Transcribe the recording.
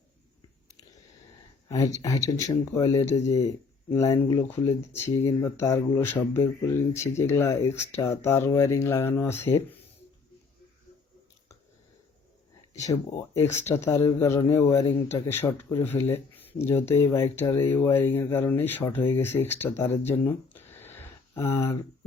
High tension কয়েলের যে লাইনগুলো খুলে দিচ্ছি কিংবা তারগুলো সব বের করে নিচ্ছি, যেগুলা এক্সট্রা তার ওয়ারিং লাগানো আছে, এসব এক্সট্রা তারের কারণে ওয়ারিংটাকে শর্ট করে ফেলে। যেহেতু এই বাইকটার এই ওয়ারিংয়ের কারণেই শর্ট হয়ে গেছে এক্সট্রা তারের জন্য। আর